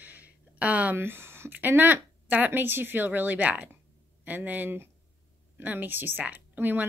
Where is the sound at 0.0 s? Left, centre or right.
Right.